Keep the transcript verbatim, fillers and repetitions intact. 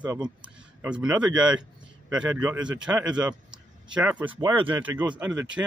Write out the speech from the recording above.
Of them. There was another guy that had got is a is a shaft with wires in it that goes under the tent.